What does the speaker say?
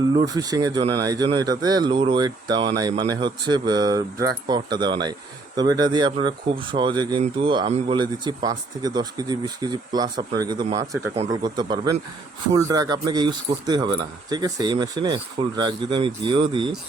লুর ফিশিংয়ের জন্য না, এই জন্য এটাতে লুর ওয়েট দেওয়া নাই, মানে হচ্ছে ড্রাগ পাওয়ারটা দেওয়া নাই। তবে এটা দিয়ে আপনারা খুব সহজে কিন্তু আমি বলে দিচ্ছি 5 থেকে 10 KG 20 KG plus আপনারা কিন্তু মাছ এটা কন্ট্রোল করতে পারবেন। ফুল ড্রাগ আপনাকে ইউজ করতেই হবে না, ঠিক আছে। এই মেশিনে ফুল ড্রাগ যদি আমি দিয়েও দিই,